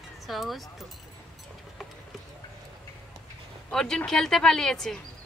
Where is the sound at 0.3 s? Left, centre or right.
Centre.